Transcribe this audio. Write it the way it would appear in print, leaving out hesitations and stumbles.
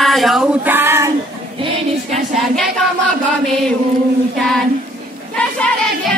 Után, én is kesergek a magamé útján. Keseregjen!